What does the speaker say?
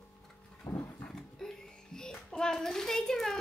Am văzut aici.